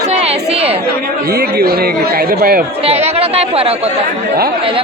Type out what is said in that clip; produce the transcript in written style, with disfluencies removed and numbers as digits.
180 आहे. ही एक घेऊन एक काय ते पाय. त्याच्याकडे काय फरक होता? हा? त्याच्या.